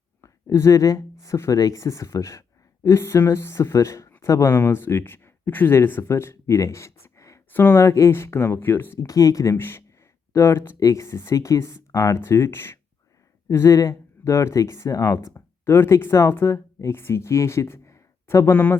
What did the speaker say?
Üzeri 0 eksi 0. Üssümüz 0. Tabanımız 3. 3 üzeri 0 1'e eşit. Son olarak E şıkkına bakıyoruz. 2'ye 2 demiş. 4 eksi 8 artı 3 üzeri 4 eksi 6. 4 eksi 6 eksi 2'ye eşit. Tabanımız